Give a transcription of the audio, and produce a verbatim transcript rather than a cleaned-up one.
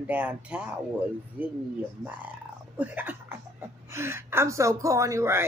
Down towers in your mouth. I'm so corny, right?